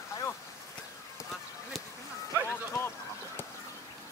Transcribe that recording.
Ayo. Top, top.